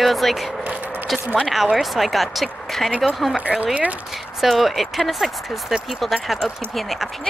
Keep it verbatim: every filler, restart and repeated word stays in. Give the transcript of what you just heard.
It was like just one hour, so I got to kind of go home earlier. So it kind of sucks because the people that have O P M P in the afternoon